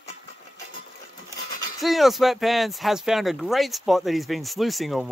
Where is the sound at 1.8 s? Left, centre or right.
Centre.